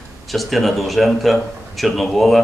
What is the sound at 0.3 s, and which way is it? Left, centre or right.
A man's voice, centre.